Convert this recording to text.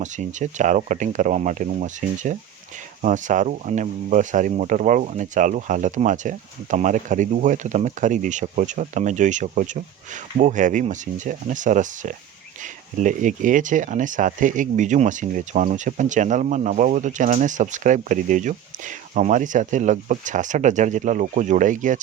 Machine છે, ચારો cutting કરવા માટેનું મશીન છે. સારું અને સારી મોટરવાળું અને ચાલુ હાલતમાં છે. તમારે ખરીદવું હોય તો તમે ખરીદી શકો છો. તમે જોઈ શકો છો, બહુ હેવી મશીન છે અને સરસ છે. એટલે એક એ છે અને સાથે એક બીજું મશીન વેચવાનું છે. પણ ચેનલમાં નવા હોય તો ચેનલને સબસ્ક્રાઈબ કરી દેજો. અમારી સાથે લગભગ 66,000 જેટલા લોકો જોડાઈ ગયા.